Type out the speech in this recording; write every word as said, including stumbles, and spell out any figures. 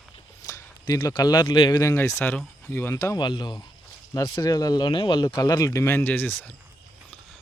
దీంట్లో కలర్లు ఏ విధంగా ఇస్తారు, ఇవంతా వాళ్ళు నర్సరీలలోనే వాళ్ళు కలర్లు డిమాండ్ చేసి ఇస్తారు.